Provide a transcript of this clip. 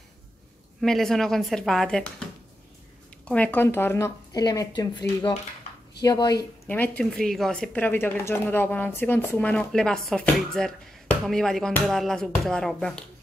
Me le sono conservate come contorno e le metto in frigo. Io poi le metto in frigo, se però vedo che il giorno dopo non si consumano, le passo al freezer. Non mi va di congelarla subito la roba.